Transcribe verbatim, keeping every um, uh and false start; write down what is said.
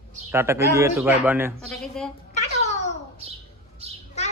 ટાટા કહી દઈએ તો ભાઈ બાને. ટાટા કહી દે.